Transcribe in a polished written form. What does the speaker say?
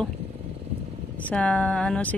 Sa ano si